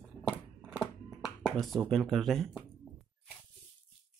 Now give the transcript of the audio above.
बस ओपन कर रहे हैं।